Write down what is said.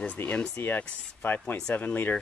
It is the MCX 5.7 liter.